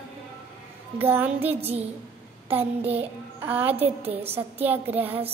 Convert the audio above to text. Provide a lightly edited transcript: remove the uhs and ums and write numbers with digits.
ഗാന്ധിജി തന്റെ ആദ്യത്തെ സത്യാഗ്രഹ.